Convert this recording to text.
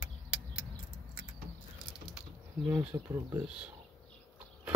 Vreau să probez.